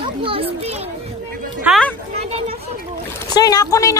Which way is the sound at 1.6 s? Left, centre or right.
Centre.